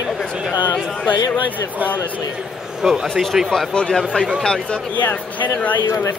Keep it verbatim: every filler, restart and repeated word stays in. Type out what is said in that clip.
Um, but it runs it flawlessly. Cool. I see Street Fighter four. Do you have a favourite character? Yeah, Ken and Ryu are my